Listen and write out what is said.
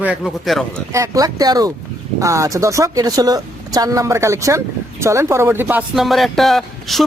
1,13,000। 1,13,000। আচ্ছা দর্শক, এটা ছিল 4 নাম্বার কালেকশন। চলেন পরবর্তী 5 নাম্বারে একটা।